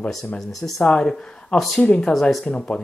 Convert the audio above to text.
Vai ser mais necessário, auxílio em casais que não podem.